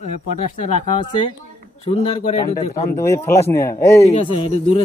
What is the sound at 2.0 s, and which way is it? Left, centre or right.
Speech, left.